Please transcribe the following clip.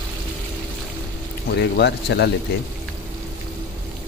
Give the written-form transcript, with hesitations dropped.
और एक बार चला लेते हैं।